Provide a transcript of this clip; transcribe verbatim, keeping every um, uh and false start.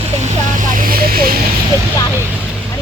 त्यांच्या गाडीमध्ये कोल्ड्रिंक्स देखील आहे. आणि.